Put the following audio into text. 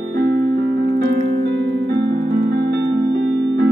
(no speech)